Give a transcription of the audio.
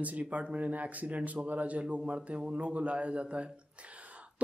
Department यानी accidents वगैरह जो लोग मरते हैं उन लोगों को लाया जाता है। तो।